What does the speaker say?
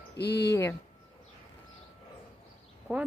E quando